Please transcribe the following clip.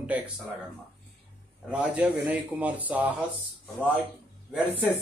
Tax అలాగన్నమాట. Raja Vinay Kumar Sahas Roy versus.